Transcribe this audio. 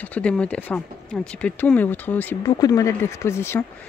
Surtout des modèles, enfin un petit peu de tout, mais vous trouvez aussi beaucoup de modèles d'exposition.